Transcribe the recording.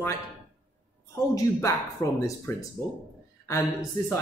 Might hold you back from this principle, and it's this